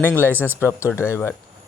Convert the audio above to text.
Licence প্রাপ্ত driver.